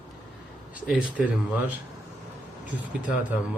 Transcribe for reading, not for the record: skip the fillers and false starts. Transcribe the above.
İşte Esterim var. Cuspitatam.